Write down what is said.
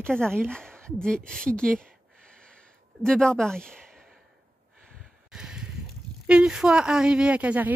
Cazaril, des figuiers de Barbarie. Une fois arrivé à Cazaril,